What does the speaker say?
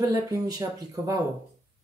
Lepiej mi się aplikowało.